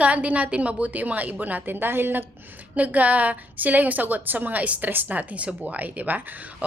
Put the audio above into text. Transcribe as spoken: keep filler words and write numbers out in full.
Din natin mabuti yung mga ibon natin dahil nag, nag uh, sila yung sagot sa mga stress natin sa buhay, di ba?